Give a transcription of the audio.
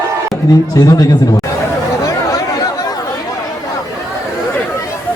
ഇനി ചെയ്തുകൊണ്ടിരിക്കുന്ന സിനിമ.